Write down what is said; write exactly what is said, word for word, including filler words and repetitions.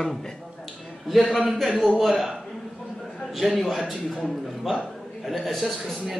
من بعد؟ اللي طرا من بعد وهو جاني واحد التليفون من الرباط على أساس خصني.